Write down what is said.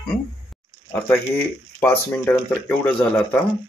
आता हे 5 मिनिटानंतर एवढं झालं. आता.